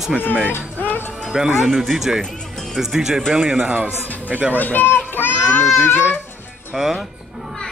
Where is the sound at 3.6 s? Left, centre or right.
Right.